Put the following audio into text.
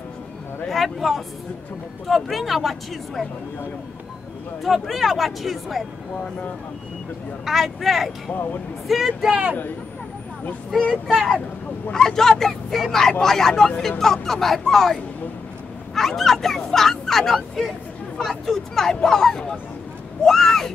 Help us to bring our children. To bring our children. I beg, see them, see them. I just dey see my boy, I no fit talk to my boy. I just dey fast, I no fit fast with my boy. Why?